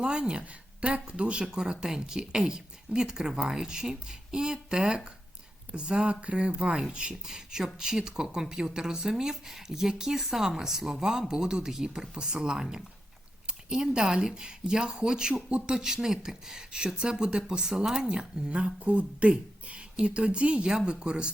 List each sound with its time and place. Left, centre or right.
0.0 s speech: centre
1.8 s speech: centre